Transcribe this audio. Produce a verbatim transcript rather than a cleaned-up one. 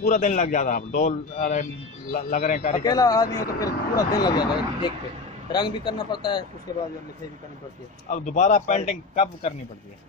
पूरा दिन लग जाता है, दो लग रहे हैं। अकेला आदमी हो तो फिर पूरा दिन लग जाता है एक पे, रंग भी करना पड़ता है, उसके बाद लिखाई भी करनी पड़ती है। अब दोबारा पेंटिंग कब करनी पड़ती है?